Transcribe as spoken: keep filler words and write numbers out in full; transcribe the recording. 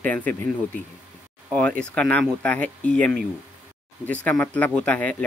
Train से भिन्न होती है और इसका नाम होता है E M U, जिसका मतलब होता है।